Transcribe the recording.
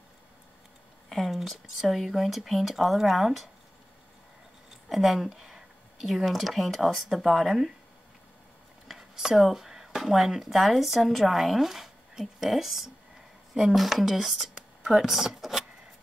And so you're going to paint all around, and then you're going to paint also the bottom. So when that is done drying, like this, then you can just put